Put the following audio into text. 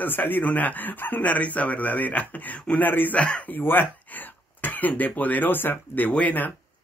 A salir una risa verdadera, una risa igual de poderosa, de buena.